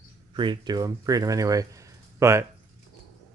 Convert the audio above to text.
Breed him anyway. But.